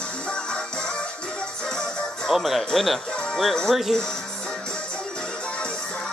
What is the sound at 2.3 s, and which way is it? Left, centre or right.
Speech, centre.